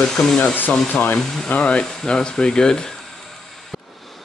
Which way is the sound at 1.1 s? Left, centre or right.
Left.